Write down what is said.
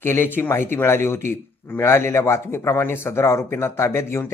केल्याची माहिती मिळाली होती. मिळालेल्या बातमीप्रमाणे सदर आरोपींना ताब्यात घेऊन.